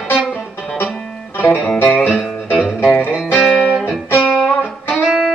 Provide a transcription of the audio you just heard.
(no speech)